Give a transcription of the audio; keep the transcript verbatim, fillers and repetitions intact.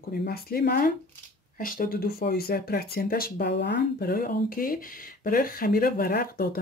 Масли ман ҳаштоду ду фоиза, проценташ баланд, барои он ки барои хамира варақ додан.